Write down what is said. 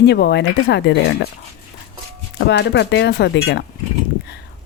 പോകാനായിട്ട് സാധ്യതയുണ്ട്. അപ്പോൾ അത് പ്രത്യേകം ശ്രദ്ധിക്കണം.